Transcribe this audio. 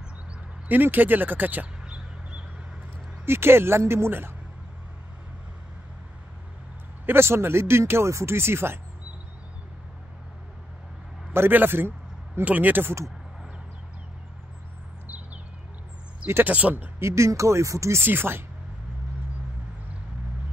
I niŋ kee jelu le ka kaccaa? I ka i landi muŋ ne la? I be soŋ na le i dinkewo ye futuu i siifaa ye. Bari i be lafiriŋ ntolu ŋa ite futuu. Ite te soŋ na i dinkewo ye futuu i siifaa ye.